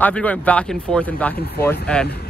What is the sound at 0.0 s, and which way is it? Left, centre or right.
Speech, centre.